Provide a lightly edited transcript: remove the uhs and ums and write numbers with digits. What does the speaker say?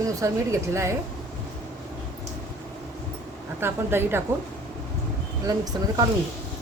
नुसार मीठ घेतलेलं आहे. आता आपण दही टाकून त्याला मिक्सरमध्ये काढून घेऊ.